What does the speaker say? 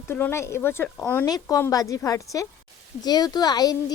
তুলনায় এবছর অনেক কম বাজি ফাটছে, যেহেতু আইন।